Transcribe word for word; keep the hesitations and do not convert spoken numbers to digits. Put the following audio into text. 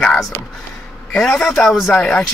Them. And I thought that was actually.